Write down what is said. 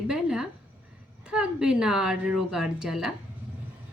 বেলা থাকবে না আর রোগার জ্বালা।